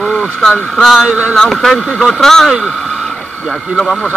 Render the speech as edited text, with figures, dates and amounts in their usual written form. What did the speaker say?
Gusta el trail, el auténtico trail. Y aquí lo vamos a